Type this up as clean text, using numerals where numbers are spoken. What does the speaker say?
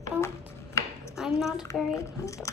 Belt. I'm not very comfortable.